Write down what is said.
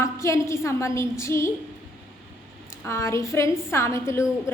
వాక్యానికి సంబంధించి రిఫరెన్స్ సామెతలు.